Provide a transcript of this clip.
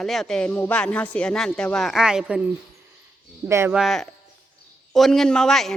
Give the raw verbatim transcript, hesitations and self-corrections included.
แล้วแต่หมู่บ้านเฮาสิอันนั้นแต่ว่าอ้ายเพิ่น แบบว่า โอนเงินมาไว้.